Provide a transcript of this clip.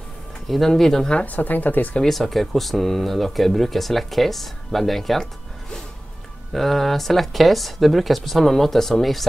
I den videoen her så tenkte jeg at jeg skal vise dere hvordan dere bruker select case. Veldig enkelt. Select case, det brukes på samme måte som if.